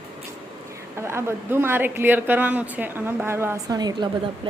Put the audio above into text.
હવે આ બધું મારે ક્લિયર કરવાનું છે અને બહાર વાસણ એટલા બધા પડ્યા.